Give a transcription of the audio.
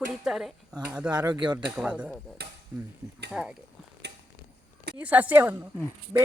ಕುಡಿತಾರೆ. ಅದು ಆರೋಗ್ಯವರ್ಧಕವಾದ. ಹಾಗೆ ಈ ಸಸ್ಯವನ್ನು.